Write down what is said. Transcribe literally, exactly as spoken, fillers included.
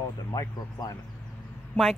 Called the microclimate.